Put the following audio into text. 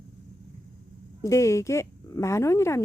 4개 10,000원이랍니다.